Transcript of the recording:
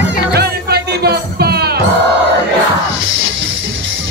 Ganpati Bappa.